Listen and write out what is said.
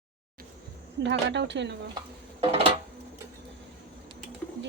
ঢাকাটা উঠিয়ে নেব।